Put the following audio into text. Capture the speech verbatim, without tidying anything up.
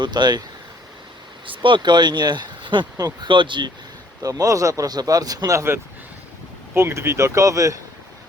Tutaj spokojnie chodzi to morze, proszę bardzo, nawet punkt widokowy.